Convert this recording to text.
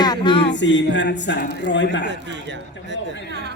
74,300 บาท